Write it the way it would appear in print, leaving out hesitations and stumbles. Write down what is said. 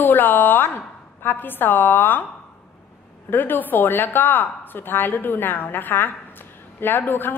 ร้อน ภาพที่สอง ฤดูฝนแล้วก็สุดท้ายฤดูหนาวนะคะ แล้วดูข้าง